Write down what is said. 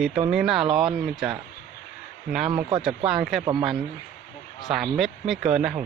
ตรงนี้หน้าร้อนมันจะ น้ำมันก็จะกว้างแค่ประมาณ 3 เมตรไม่เกินนะครับ